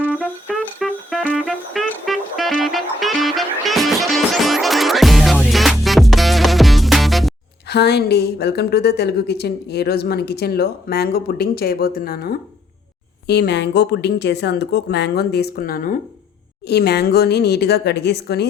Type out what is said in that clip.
Hi అండి, welcome to the Telugu kitchen. ఈరోజు మన కిచెన్లో మ్యాంగో పుడ్డింగ్ చేయబోతున్నాను. ఈ మ్యాంగో పుడ్డింగ్ చేసేందుకు ఒక మ్యాంగోని తీసుకున్నాను. ఈ మ్యాంగోని నీట్గా కడిగేసుకొని